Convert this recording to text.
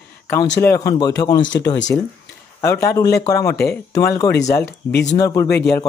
কাউন্সিলৰ এখন বৈঠক অনুষ্ঠিত হৈছিল আৰু তাত উল্লেখ কৰা মতে তোমালোকৰ ৰিজাল্ট 20 জুনৰ পূৰ্বে দিয়াৰ।